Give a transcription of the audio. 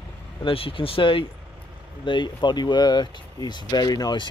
And as you can see, the bodywork is very nice.